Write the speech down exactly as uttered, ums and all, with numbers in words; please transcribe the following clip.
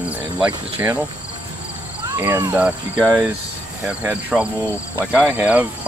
And, and like the channel. And uh, if you guys have had trouble like I have.